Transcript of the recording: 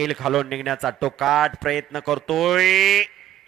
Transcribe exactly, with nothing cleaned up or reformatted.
खालून निघण्याचा टोकाट प्रयत्न करतोय.